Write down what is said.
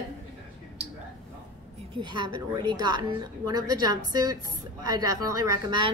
If you haven't already gotten one of the jumpsuits, I definitely recommend.